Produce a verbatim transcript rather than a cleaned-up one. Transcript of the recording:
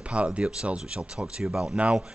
Part of the upsells, which I'll talk to you about now.